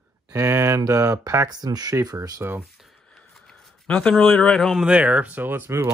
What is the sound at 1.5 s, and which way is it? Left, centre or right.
Speech, right.